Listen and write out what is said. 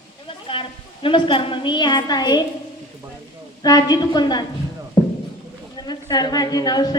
नमस्कार नमस्कार, मी ह्यात आहे राजू दुकानदार. नमस्कार, माझे नाव.